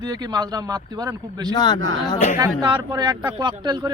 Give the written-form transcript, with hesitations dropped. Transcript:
দিয়ে কি মাছটা মারতে পারেন খুব বেশি? না, না, একটার পরে একটা ককটেল করে।